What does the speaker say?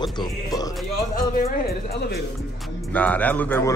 What the fuck? Yo, it's elevator right here. There's an elevator. Nah, that look like one.